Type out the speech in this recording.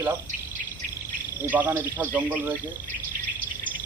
এই বাগানে বিশাল জঙ্গল রয়েছে।